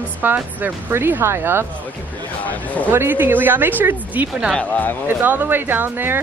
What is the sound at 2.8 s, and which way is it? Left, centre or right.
A woman's voice, right.